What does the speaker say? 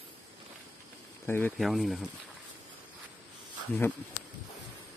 ใส่ไว้แถวนี้แหละครับ นี่ครับ